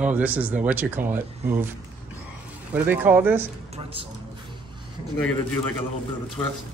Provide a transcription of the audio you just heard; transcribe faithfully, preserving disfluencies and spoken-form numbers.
Oh, this is the what you call it move. What do they call this? Pretzel move. And they're gonna do like a little bit of a twist.